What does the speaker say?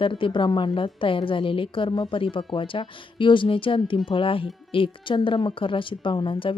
तर ते ब्रह्मांडात तयार झालेले कर्म परिपक्वाच्या योजनेचे अंतिम फळ आहे. 1. चंद्र मकर राशीत भावनांचा.